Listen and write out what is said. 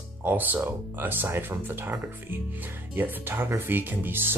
also, aside from photography. Yet photography can be so